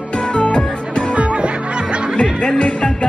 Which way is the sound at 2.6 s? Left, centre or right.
Left.